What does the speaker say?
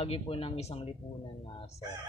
Bahagi po ng isang lipunan na, sir.